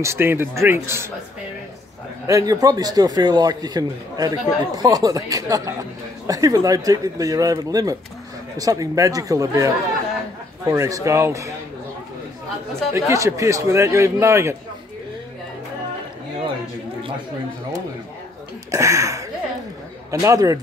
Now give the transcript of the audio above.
Standard drinks, and you'll probably still feel like you can adequately pilot a car, even though technically you're over the limit. There's something magical about XOREX Gold. It gets you pissed without you even knowing it. Yeah, you can do mushrooms and all in them. Another